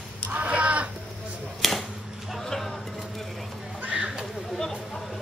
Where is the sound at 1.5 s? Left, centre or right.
Centre.